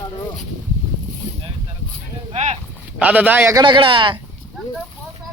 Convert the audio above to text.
అదా ఎక్కడెక్కడ?